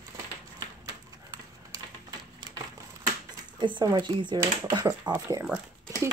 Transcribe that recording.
It's so much easier off camera.